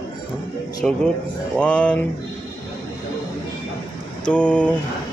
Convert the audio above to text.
So good. One, two.